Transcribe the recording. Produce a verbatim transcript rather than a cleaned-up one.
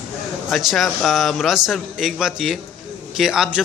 अच्छा मुराद सर, एक बात ये कि आप जब।